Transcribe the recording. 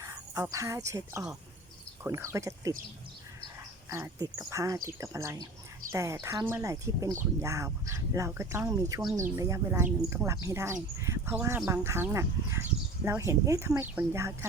เอาผ้าเช็ดออก ขนเขาก็จะติด ติดกับผ้าติดกับอะไร แต่ถ้าเมื่อไหร่ที่เป็นขนยาว เราก็ต้องมีช่วงหนึ่งระยะเวลาหนึ่งต้องรับให้ได้ เพราะว่าบางครั้งน่ะ เราเห็นเอ๊ะทำไมขนยาวจัง